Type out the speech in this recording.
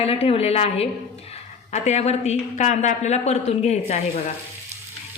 ठेवलेला आहे. आता यावरती कांदा आपल्याला परतून घ्यायचा आहे बघा.